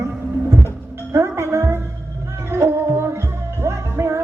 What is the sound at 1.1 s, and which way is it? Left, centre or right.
Music, right.